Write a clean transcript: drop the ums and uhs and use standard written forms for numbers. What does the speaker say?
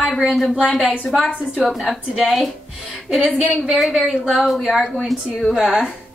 Random blind bags or boxes to open up today. It is getting very, very low. We are going to